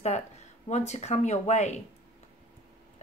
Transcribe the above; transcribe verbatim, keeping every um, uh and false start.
that want to come your way.